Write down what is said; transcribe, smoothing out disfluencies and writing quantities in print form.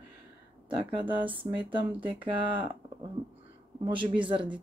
Така да сметам дека можеби заради